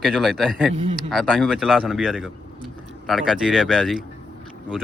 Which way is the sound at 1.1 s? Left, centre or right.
Centre.